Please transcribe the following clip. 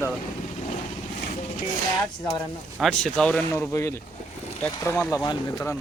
दादा? 894. 894 रुपये गेले. ट्रॅक्टरमधला माल मित्रांनो.